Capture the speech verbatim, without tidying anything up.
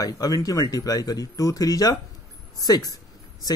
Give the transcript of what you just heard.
अब इनकी मल्टीप्लाई करी, टू थ्री जा सिक्स।